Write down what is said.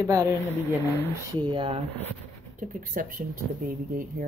About her in the beginning, she took exception to the Babygate here.